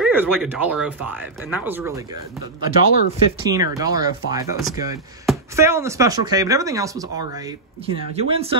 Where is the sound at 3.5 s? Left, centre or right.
Centre.